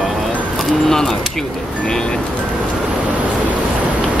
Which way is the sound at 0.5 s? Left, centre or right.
Centre.